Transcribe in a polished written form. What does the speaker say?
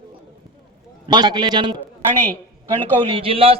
टाकल्याच्या नंतर ठाणे, कणकवली, जिल्हा.